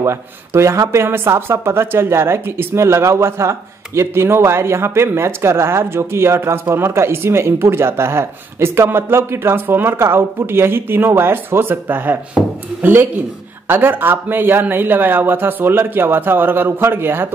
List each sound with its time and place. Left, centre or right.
0.0 s speech: right